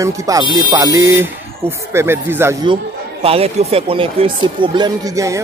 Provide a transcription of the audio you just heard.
Menm ki pa vle pale pou pèmèt vizaj yo parèt, yo fè konnen ke se pwoblèm ki genyen.